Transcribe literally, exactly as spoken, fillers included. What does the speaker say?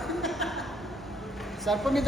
सर्पमित्र.